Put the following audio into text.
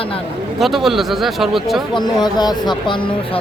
কত বললো চাচা সর্বোচ্চ? 55,000, 56।